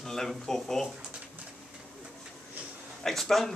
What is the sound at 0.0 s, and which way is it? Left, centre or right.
Speech, centre.